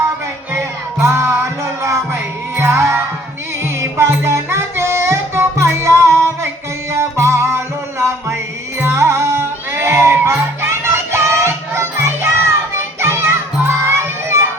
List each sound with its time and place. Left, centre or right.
0.5 s music: right
2.6 s music: right